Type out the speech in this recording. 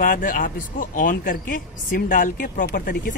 बाद आप इसको ऑन करके सिम डाल के प्रॉपर तरीके से।